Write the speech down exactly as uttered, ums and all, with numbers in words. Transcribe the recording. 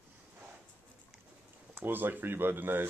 What was it like for you, bud, tonight?